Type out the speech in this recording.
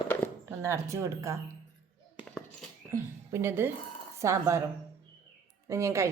ഒന്ന് അടച്ചു കൊടുക്കാം. പിന്നെ ഇത് സാമ്പാറും ഞാൻ.